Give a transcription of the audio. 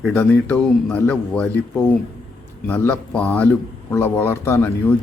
ഇടനീട്ടവും നല്ല വലിപ്പവും നല്ല പാലും ഉള്ള വളർത്താൻ അനുയോജ്യ.